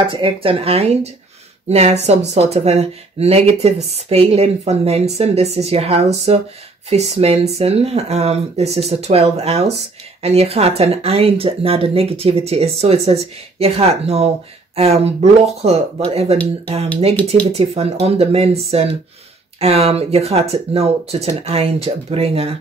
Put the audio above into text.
Echt een eind naar some sort of a negative speling van mensen. This is your house, vismensen. This is a 12 house. En je gaat een eind naar de negativity is. So it says, je gaat nou blokken whatever negativity van andere mensen. Je gaat het nou tot een eind brengen.